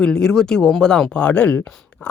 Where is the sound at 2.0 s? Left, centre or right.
Left.